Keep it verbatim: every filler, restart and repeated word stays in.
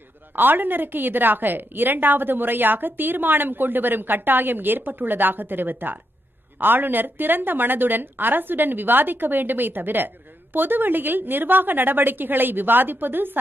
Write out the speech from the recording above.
ஆளுநருக்கு எதிராக இரண்டாவது முறையாக தீர்மானம் கொண்டுவரும் கட்டாயம் ஏற்பட்டுள்ளதாக தெரிவித்தார். ஆளுநர் திறந்த மனதுடன் அரசுடன் விவாதிக்க வேண்டுமே தவிர பொதுவெளியில் நிர்வாக நடவடிக்கைகளை விவாதிப்பது.